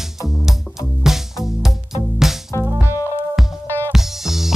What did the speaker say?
(no speech)